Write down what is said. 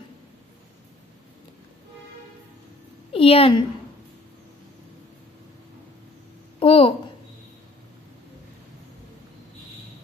N O.